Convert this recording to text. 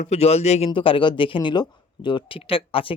অল্প জল দিয়ে কিন্তু কারিগর দেখে নিল যে ঠিকঠাক আছে।